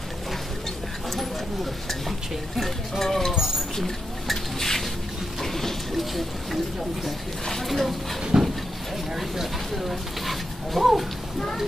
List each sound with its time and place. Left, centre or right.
1.1 s speech: centre
5.4 s a sound: centre
7.4 s speech: centre
8.3 s speech: centre